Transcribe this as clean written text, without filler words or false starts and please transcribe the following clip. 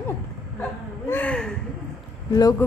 लोगों।